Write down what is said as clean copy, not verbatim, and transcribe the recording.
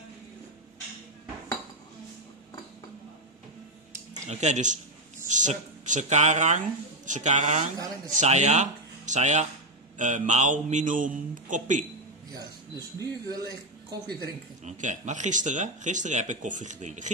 Oké, dus sekarang saya mau minum kopi. Ja, dus nu wil ik koffie drinken. Oké, maar gisteren heb ik koffie gedronken.